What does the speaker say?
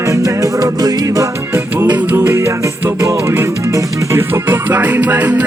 Мене вродлива, буду я з тобою, ти покохай мене.